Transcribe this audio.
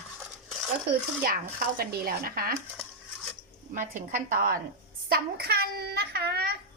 ก็คือทุกอย่างเข้ากันดีแล้วนะคะ มาถึงขั้นตอนสำคัญนะคะ